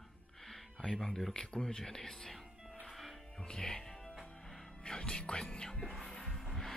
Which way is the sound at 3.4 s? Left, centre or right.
Centre.